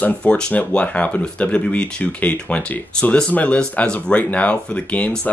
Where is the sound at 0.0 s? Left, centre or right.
Centre.